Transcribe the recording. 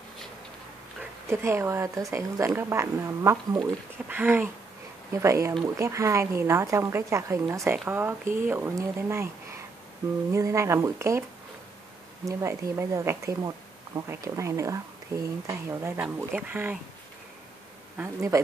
Tiếp theo tớ sẽ hướng dẫn các bạn móc mũi kép 2. Như vậy mũi kép 2 thì nó trong cái chạc hình nó sẽ có ký hiệu như thế này. Như thế này là mũi kép. Như vậy thì bây giờ gạch thêm một gạch chỗ này nữa thì chúng ta hiểu đây là mũi kép 2. Đó, như vậy.